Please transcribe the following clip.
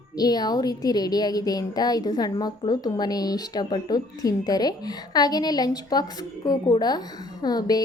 ಯಾವ ರೀತಿ ರೆಡಿಯಾಗಿದೆ ಅಂತ. ಇದು ಸಣ್ಣ ಮಕ್ಕಳು ತುಂಬಾ ಇಷ್ಟಪಟ್ಟು ತಿಂತಾರೆ. ಹಾಗೆಯೇ ಲಂಚ್ ಬಾಕ್ಸ್ಗೂ ಕೂಡ. ಬೇಗ.